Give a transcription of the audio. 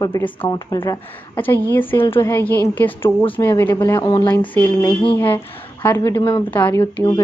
ऊपर भी डिस्काउंट मिल रहा है। अच्छा, ये सेल जो है ये इनके स्टोर्स में अवेलेबल है, ऑनलाइन सेल नहीं है। हर वीडियो में मैं बता रही होती हूँ।